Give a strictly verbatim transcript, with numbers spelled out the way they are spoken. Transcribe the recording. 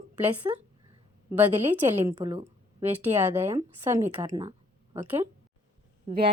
Plus బదిలీ చెల్లింపులు, వ్యష్టి ఆదాయం సమీకరణ. ఓకే.